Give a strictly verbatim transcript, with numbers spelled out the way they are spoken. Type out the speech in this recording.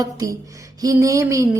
भक्ती ही नेहमी.